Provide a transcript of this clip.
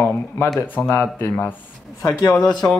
まで備わっています。先ほど紹